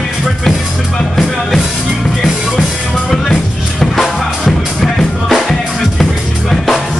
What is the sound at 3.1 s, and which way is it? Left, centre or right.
Music, centre.